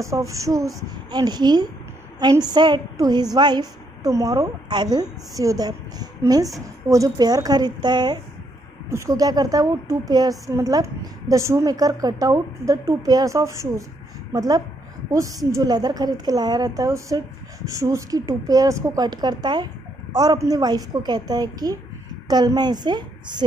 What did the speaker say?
Of shoes and said to his wife, "Tomorrow I will sew them." Means वो जो pair खरीदता है उसको क्या करता है वो टू पेयर्स, मतलब the shoe maker cut out the two pairs of shoes, मतलब उस जो लेदर खरीद के लाया रहता है उससे शूज़ की टू पेयर्स को कट करता है और अपनी वाइफ को कहता है कि कल मैं इसे।